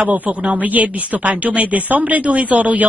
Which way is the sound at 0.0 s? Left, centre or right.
Right.